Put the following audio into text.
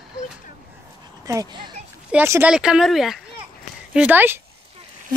Okej. Ja się dalej kameruję. Już dojść?